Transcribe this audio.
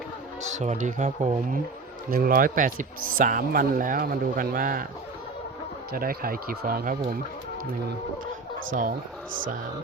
สวัสดีครับผม 183 วันแล้วมาดูกันว่า จะได้ไข่กี่ฟองครับผม 1 2 3